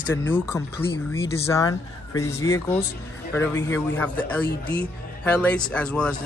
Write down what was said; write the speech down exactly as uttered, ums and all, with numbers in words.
The new complete redesign for these vehicles. Right over here we have the L E D headlights as well as the